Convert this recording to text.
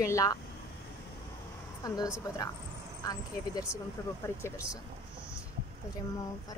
In là, quando si potrà anche vedersi con proprio parecchie persone, potremmo fare.